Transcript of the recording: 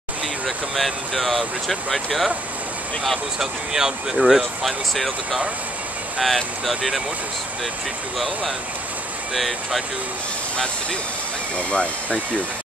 Recommend Richard right here, who's helping me out with the final sale of the car, and Dana Motors. They treat you well and they try to match the deal. Thank you. All right. Thank you.